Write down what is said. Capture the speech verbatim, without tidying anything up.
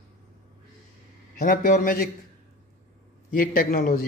है ना pure magic, ये टेक्नोलॉजी।